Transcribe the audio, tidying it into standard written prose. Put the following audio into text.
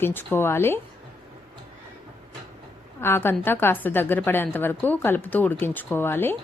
ఉడికించుకోవాలి. ఆకంతా కాస్త దగ్గర పడేంత వరకు కలుపుతూ ఉడికించుకోవాలి.